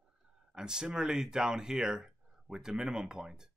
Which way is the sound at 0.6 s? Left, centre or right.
Centre.